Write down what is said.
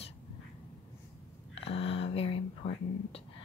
Very important.